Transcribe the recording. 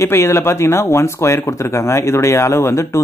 இப்போ இதில் பார்த்தீங்கன்னா 1 ஸ்கொயர் கொடுத்துருக்காங்க. இதோடைய அளவு வந்து 2.